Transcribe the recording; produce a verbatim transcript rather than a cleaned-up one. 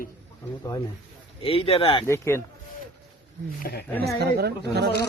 তো হয় না। এইটা রাখ। দেখেন।